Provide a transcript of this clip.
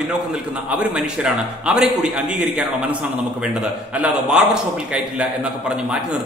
പിന്നോക്കം നിൽക്കുന്ന അവർ മനുഷ്യരാണ്. അവരെ കൂടി അംഗീകരിക്കാനുള്ള മനസ്സാണ് നമുക്ക് വേണ്ടത്. അല്ലാതെ ബാർബർ ഷോപ്പിൽ കയറ്റില്ല എന്നൊക്കെ പറഞ്ഞ് മാറ്റി.